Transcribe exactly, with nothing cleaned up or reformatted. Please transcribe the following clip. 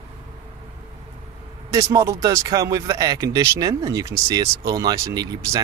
This model does come with the air conditioning, and you can see it's all nice and neatly presented.